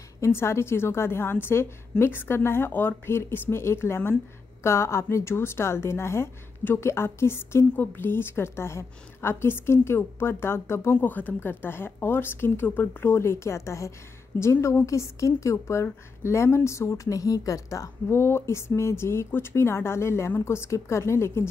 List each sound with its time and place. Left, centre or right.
0.2 s a woman's voice: left
11.0 s a woman's voice: left
18.1 s a woman's voice: left